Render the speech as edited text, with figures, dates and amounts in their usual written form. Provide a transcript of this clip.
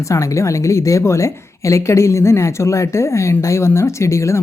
ആണെങ്കിലും അല്ലെങ്കിൽ ഇതേപോലെ ഇലക്കടിയിൽ നിന്ന് നാച്ചുറലായിട്ട് ഉണ്ടായി വന്ന ചെടികൾ.